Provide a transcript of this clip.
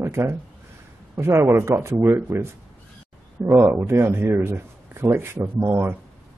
Okay, I'll show you what I've got to work with. Right, well down here is a collection of my